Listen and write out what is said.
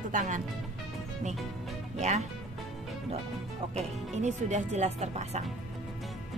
Tangan. Nih, ya. Oke, ini sudah jelas terpasang.